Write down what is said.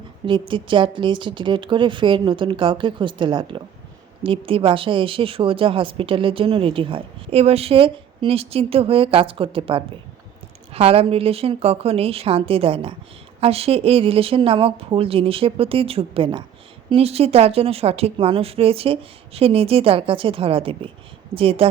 রিপ্তির chat list delete করে ফের নতুন কাউকে খুঁজতে লাগলো। রিপ্তি বাসায় এসে সোজা হসপিটালের জন্য রেডি হয়। এবার সে নিশ্চিন্ত হয়ে কাজ করতে পারবে। হারাম রিলেশন কখনোই শান্তি দেয় না, আর সে এই রিলেশন নামক ভুল জিনিসের প্রতি ঝুঁকবে না। নিশ্চয়ই তার জন্য সঠিক মানুষ রয়েছে, সে নিজেই তার কাছে ধরা দেবে, যে তার।